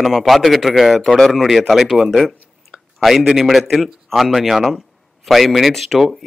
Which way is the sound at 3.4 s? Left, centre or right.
Centre.